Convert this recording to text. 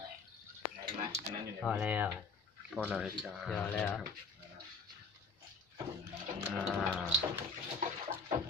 ไหนมาอันนั้นอยู่ไหน พอแล้ว พอแล้ว เดี๋ยวแล้ว ครับ